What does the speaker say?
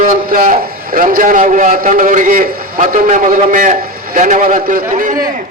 ಅಂತ ರಂಜಾನ್ ಆಗುವ ತಂಡದವರಿಗೆ ಮತ್ತೊಮ್ಮೆ ಮೊದಲೊಮ್ಮೆ ಧನ್ಯವಾದ ತಿಳಿಸ್ತೀನಿ.